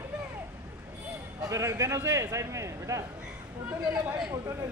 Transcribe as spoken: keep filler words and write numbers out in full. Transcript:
अबे रख देना उसे साइड में बेटा। फोटो ले लो भाई, फोटो ले।